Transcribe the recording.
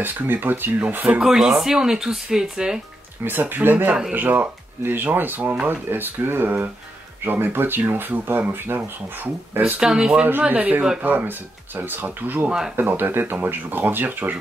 Est-ce que mes potes ils l'ont fait ou pas? Faut qu'au lycée on est tous faits, tu sais. Mais ça pue la merde. Genre les gens ils sont en mode est-ce que genre mes potes ils l'ont fait ou pas, mais au final on s'en fout. Est-ce que moi je l'ai fait ou pas, mais ça le sera toujours. Ouais. Dans ta tête en mode je veux grandir, tu vois, je veux